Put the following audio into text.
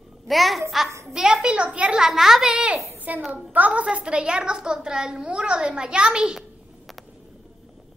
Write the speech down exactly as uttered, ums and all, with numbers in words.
Ve a, a- ve a pilotear la nave. Se nos vamos a estrellarnos contra el muro de Miami.